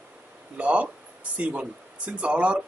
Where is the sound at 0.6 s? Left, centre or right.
Right.